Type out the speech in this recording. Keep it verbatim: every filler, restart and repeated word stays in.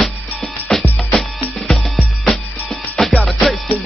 I got a taste for.